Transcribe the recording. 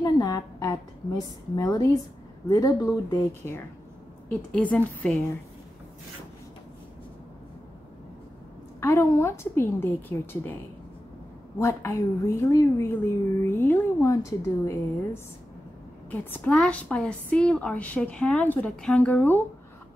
A nap at Miss Melody's Little Blue Daycare. It isn't fair. I don't want to be in daycare today. What I really, really, really want to do is get splashed by a seal or shake hands with a kangaroo.